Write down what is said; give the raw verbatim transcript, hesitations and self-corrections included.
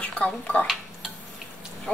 Лука.